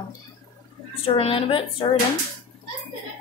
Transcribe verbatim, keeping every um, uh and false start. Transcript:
Stir it in a bit, stir it in.